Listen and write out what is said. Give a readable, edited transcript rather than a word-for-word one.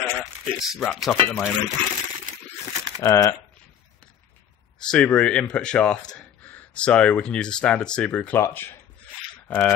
It's wrapped up at the moment. Subaru input shaft, so we can use a standard Subaru clutch.